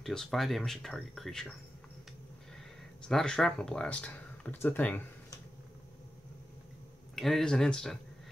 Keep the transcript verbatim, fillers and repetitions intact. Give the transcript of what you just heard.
Deals five damage to target creature. It's not a Shrapnel Blast, but it's a thing. And it is an instant.